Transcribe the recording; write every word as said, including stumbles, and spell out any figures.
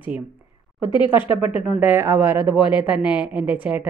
ഒത്തിരി കഷ്ടപ്പെട്ടിട്ടുണ്ട് അവർ. അതുപോലെ തന്നെ എൻ്റെ ചേട്ടൻ.